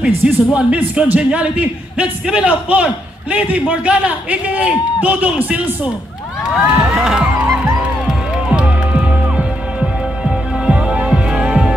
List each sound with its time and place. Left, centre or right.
0.0 s a man's voice: centre
6.5 s cheering: centre
8.5 s music: centre